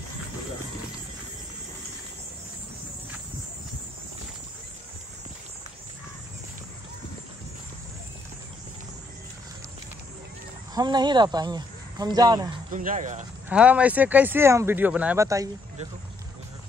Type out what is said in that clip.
हम नहीं रह पाएंगे, हम जा रहे हैं। तुम जाएगा? हम ऐसे कैसे हम वीडियो बनाए बताइए। देखो।